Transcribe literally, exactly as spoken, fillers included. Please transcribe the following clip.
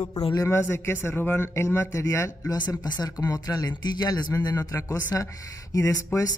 Problemas de que se roban el material, lo hacen pasar como otra lentilla, les venden otra cosa y después.